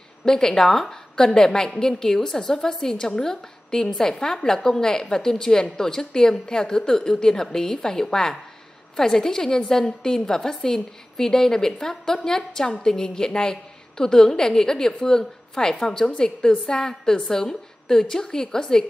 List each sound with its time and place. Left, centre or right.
0.2 s a woman's voice: centre